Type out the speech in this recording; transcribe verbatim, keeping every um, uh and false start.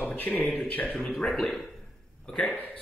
Opportunity to chat to me directly. Okay.